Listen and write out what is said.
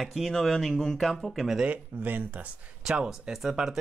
Aquí no veo ningún campo que me dé ventas. Chavos, esta parte